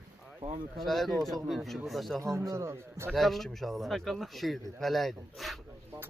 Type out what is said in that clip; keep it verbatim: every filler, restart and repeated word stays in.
Şəhid olsuq bilin ki, buradakı hamısı rəng kimi uşaqlardır. Şirdir, pələngdir.